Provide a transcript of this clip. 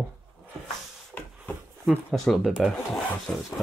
That's a little bit better. Okay, so let's